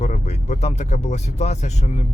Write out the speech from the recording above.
Робити. Бо там така була ситуація, що не